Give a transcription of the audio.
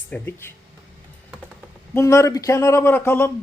Dedik. Bunları bir kenara bırakalım.